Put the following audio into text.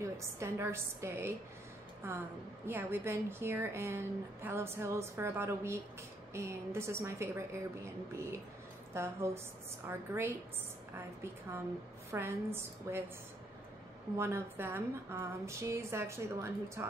To extend our stay. Yeah, we've been here in Palos Hills for about a week, and this is my favorite Airbnb. The hosts are great. I've become friends with one of them. She's actually the one who taught